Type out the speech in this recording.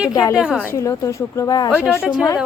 Dialysis ছিল, তো শুক্রবার আসার সময়।